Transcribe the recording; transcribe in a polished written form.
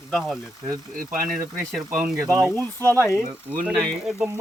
10 वाजले. तर पाण्याचं प्रेशर पाहून घ्या तुम्ही. बघा, ऊन सुद्धा नाही तरी ऊन नाही. एकदम.